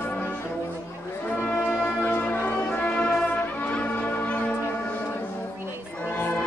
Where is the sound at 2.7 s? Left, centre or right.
Centre.